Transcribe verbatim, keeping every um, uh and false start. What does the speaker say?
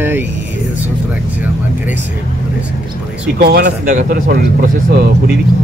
Y es otra que se llama Crece, me parece que por ahí. ¿Y cómo van las indagatorias sobre el proceso jurídico?